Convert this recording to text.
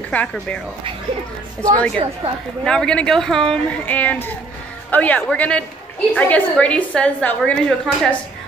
Cracker Barrel. It's really good. Now we're gonna go home and, oh yeah, we're gonna, I guess Brady says that we're gonna do a contest.